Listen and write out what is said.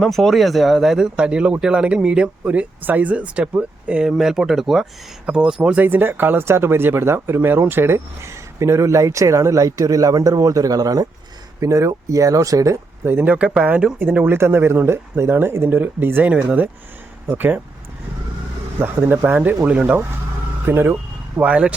4 years, അതായത് തടിയുള്ള കുട്ടികളാണെങ്കിൽ medium ഒരു സൈസ് സ്റ്റെപ്പ് മേൽപോട്ട് എടുക്കുക. അപ്പോൾ സ്മോൾ സൈസിന്റെ കളർ ചാർട്ട് പരിചയപ്പെടുത്താം. ഒരു മെറൂൺ ഷെയ്ഡ്, പിന്നെ ഒരു ലൈറ്റ് ഷെയ്ഡാണ്, ലൈറ്റ് ഒരു ലാവൻഡർ പോലത്തെ ഒരു കളറാണ്. പിന്നെ ഒരു യെല്ലോ ഷെയ്ഡ്. ഇതിന്റെയൊക്കെ പാൻറ്റും ഇതിന്റെ ഉള്ളിൽ തന്നെ വരുന്നുണ്ട്. ഇതാണ് ഇതിന്റെ ഒരു ഡിസൈൻ വരുന്നത്. ഓക്കെ, ഇതിന്റെ പാൻറ്റ് ഉള്ളിലുണ്ടാവും. പിന്നെ ഒരു വയലറ്റ്.